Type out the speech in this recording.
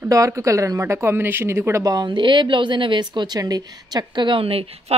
Dark colour అనమాట combination. ఇది కూడా బాగుంది. ఏ బ్లౌజ్ అయినా వేసుకోవచ్చండి, చక్కగా ఉన్నాయి.